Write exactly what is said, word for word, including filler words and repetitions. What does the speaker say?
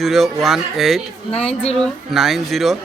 Zero one eight nine zero nine zero.